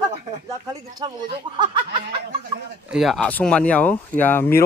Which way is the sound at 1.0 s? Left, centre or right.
Centre.